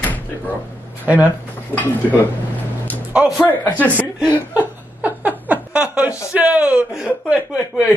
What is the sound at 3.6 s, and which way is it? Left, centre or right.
Speech, centre.